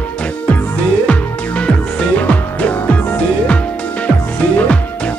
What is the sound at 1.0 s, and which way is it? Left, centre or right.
Music, left.